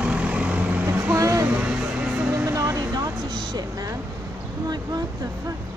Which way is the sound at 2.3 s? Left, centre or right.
Right.